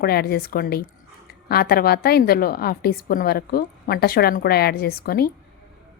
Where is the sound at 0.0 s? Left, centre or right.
Left.